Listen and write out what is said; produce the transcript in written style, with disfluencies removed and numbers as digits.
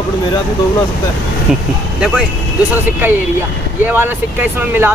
मेरे हाथ में दो बना सकता है। देखो दूसरा सिक्का ये रिया, ये वाला सिक्का इसमें मिला।